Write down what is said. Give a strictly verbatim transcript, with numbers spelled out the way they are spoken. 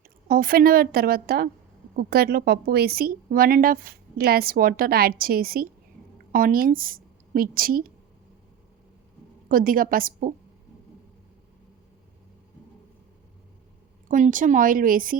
Half an hour తర్వాత కుక్కర్లో పప్పు వేసి one and half glass water add చేసి ఆనియన్స్, మిర్చి, కొద్దిగా పసుపు, కొంచెం ఆయిల్ వేసి.